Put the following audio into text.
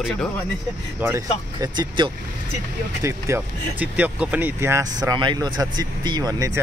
हो। गणेश ए चित्योक, चित्योकको पनि इतिहास रमाइलो छ। चित्ती भन्ने चाहिँ।